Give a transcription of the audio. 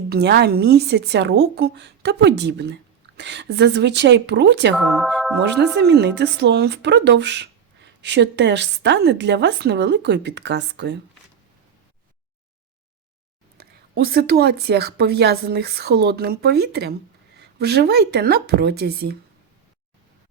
Дня, місяця, року та подібне. Зазвичай протягом можна замінити словом впродовж, що теж стане для вас невеликою підказкою. У ситуаціях, пов'язаних з холодним повітрям, вживайте на протязі.